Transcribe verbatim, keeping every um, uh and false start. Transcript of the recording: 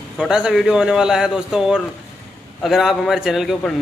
छोटा सा वीडियो होने वाला है दोस्तों, और अगर आप हमारे चैनल के ऊपर।